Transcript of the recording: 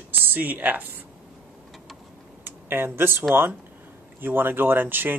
And this one, you want to go ahead and change.